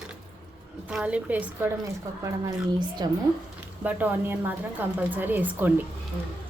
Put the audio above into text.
తాలింపు వేసుకోవడం వేసుకోకపోవడం అది మీ ఇష్టము, బట్ ఆనియన్ మాత్రం కంపల్సరీ వేసుకోండి.